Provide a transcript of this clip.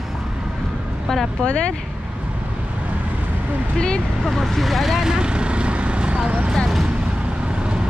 Para poder cumplir como ciudadana a votar.